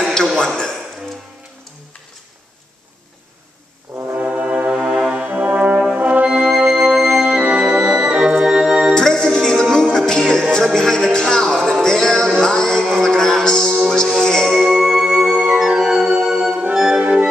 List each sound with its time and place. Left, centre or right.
0.6 s a sound: centre
3.9 s brass instrument: right
4.2 s brass instrument: right
4.7 s music: centre
5.3 s brass instrument: right
6.5 s music: centre
7.2 s music: right
7.6 s organ: right
8.9 s music: centre
14.6 s organ: centre
16.7 s music: centre